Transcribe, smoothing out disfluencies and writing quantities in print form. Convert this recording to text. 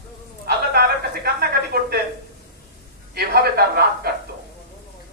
আল্লাহ তাআলার কাছে কান্নাকাটি করতেন। এভাবে তার রাত কাটতো।